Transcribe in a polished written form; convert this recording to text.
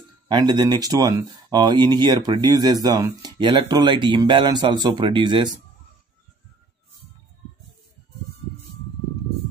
And the next one in here produces the electrolyte imbalance also produces.